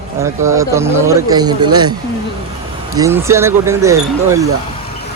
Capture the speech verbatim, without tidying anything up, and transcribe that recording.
അതൊക്കെ തൊണ്ണൂറ് കഴിഞ്ഞിട്ടല്ലേ? ജിൻസി ആണ് കുട്ടീനെ തരുന്നുമില്ല.